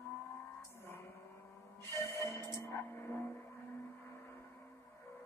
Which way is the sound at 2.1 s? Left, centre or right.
Left.